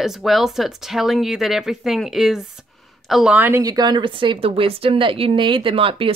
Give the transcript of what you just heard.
As well, so it's telling you that everything is aligning. You're going to receive the wisdom that you need. There might be a